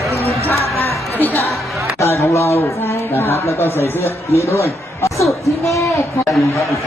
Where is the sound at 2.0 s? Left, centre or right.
Left.